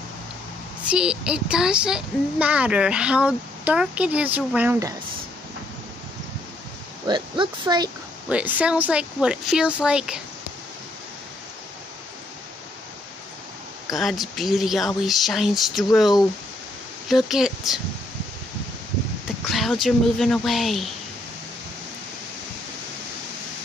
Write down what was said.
See, it doesn't matter how dark it is around us. What it looks like, what it sounds like, what it feels like. God's beauty always shines through. Look it. The clouds are moving away.